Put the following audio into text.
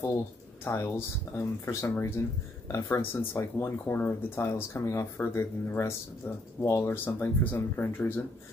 Full tiles for some reason. For instance, like one corner of the tiles coming off further than the rest of the wall or something for some strange reason.